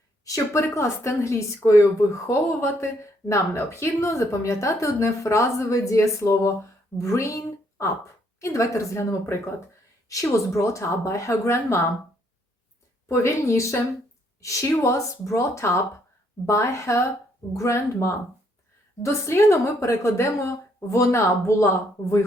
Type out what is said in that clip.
Щоб перекласти англійською "виховувати", нам необхідно запам'ятати одне фразове дієслово bring up. І давайте розглянемо приклад. She was brought up by her grandma. Повільніше. She was brought up by her grandma. Дослівно ми перекладемо "вона була